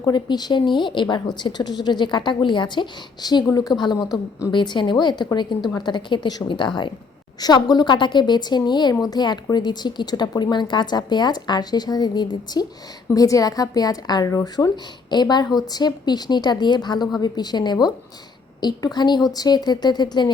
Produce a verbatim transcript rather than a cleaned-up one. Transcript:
করে পিষে নিয়ে এবার হচ্ছে ছোটো ছোটো যে কাটাগুলি আছে সেগুলোকে ভালো মতো বেছে নেব, এতে করে কিন্তু ভর্তাটা খেতে সুবিধা হয়। সবগুলো কাটাকে বেছে নিয়ে এর মধ্যে অ্যাড করে দিচ্ছি কিছুটা পরিমাণ কাঁচা পেঁয়াজ, আর সেই সাথে দিয়ে দিচ্ছি ভেজে রাখা পেঁয়াজ আর রসুন। এবার হচ্ছে পিসনিটা দিয়ে ভালোভাবে পিষে নেব। একটুখানি হচ্ছে থেতলে থেতলে।